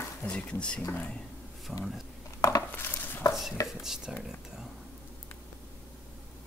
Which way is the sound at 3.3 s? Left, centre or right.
Centre.